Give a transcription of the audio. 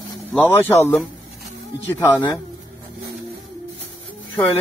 Lavaş aldım. 2 tane. Şöyle.